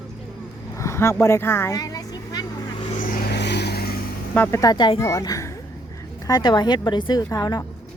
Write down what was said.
ຫາກບໍ່ໄດ້ຂາຍ ລາຍລະ 10,000. บ่ไปตาใจถอนขายแต่ว่าเฮ็ดบ่ได้ซื้อเขาเนาะ.